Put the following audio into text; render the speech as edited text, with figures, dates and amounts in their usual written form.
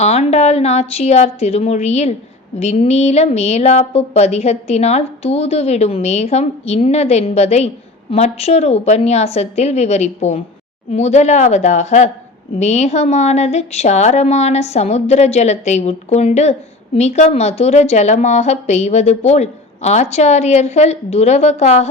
ஆண்டாள் நாச்சியார் திருமொழியில் விண்ணீல மேலாப்புப் பதிகத்தினால் தூதுவிடும் மேகம் இன்னதென்பதை மற்றொரு உபன்யாசத்தில் விவரிப்போம். முதலாவதாக, மேகமானது க்ஷாரமான சமுத்திர ஜலத்தை உட்கொண்டு மிக மதுர ஜலமாகப் பெய்வது போல் ஆச்சாரியர்கள் துரவகாக.